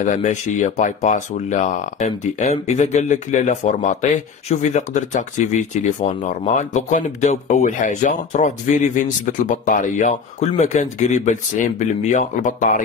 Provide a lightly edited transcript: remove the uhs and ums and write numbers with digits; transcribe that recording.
هذا ماشي bypass ولا MDM. إذا قال لك لا لا formater، شوف إذا قدرت تاكتيفي تليفون normal. دوكا نبداو بأول حاجة، تروح تفيريفي نسبه البطارية، كل ما كانت قريبه ل 90% البطارية.